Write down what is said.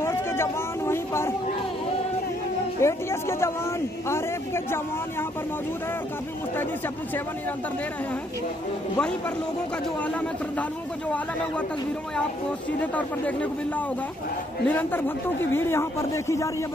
Force के जवान, वहीं पर एटीएस के जवान, आरएफ के जवान यहाँ पर मौजूद है और काफी मुस्तैदी से अपनी सेवा निरंतर दे रहे हैं। वहीं पर लोगों का जो आलम है, श्रद्धालुओं का जो आलम है, वह तस्वीरों में आपको सीधे तौर पर देखने को मिल रहा होगा। निरंतर भक्तों की भीड़ यहाँ पर देखी जा रही है।